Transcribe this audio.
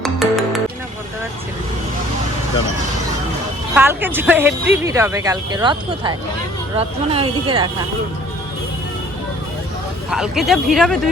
না বলতে পারছি না। কেন? কালকে হেভি ভিড় হবে কালকে। রথ কোথায়? রথ মনে হয় ওইদিকে রাখা। কালকে যা ভিড় হবে তুমি।